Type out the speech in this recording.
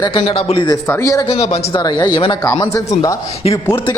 రకంగా డబ్బులు తెస్తారు, ఏ రకంగా పంచుతారయ్యా? ఏమైనా కామన్ సెన్స్ ఉందా? ఇవి పూర్తిగా.